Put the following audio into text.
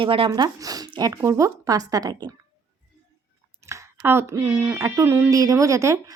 এবারে আমরা অ্যাড করব পাস্তাটাকে। আর একটু নুন দিয়ে দেবো যাতে।